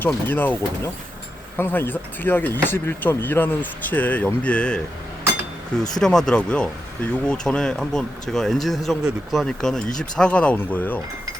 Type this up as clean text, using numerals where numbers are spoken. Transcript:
.2 나오거든요. 항상 특이하게 21.2라는 수치에 연비에 수렴하더라고요. 근데 요거 전에 한번 제가 엔진 세정제 넣고 하니까는 24가 나오는 거예요.